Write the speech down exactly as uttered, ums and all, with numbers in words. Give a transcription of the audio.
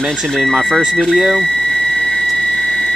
Mentioned in my first video.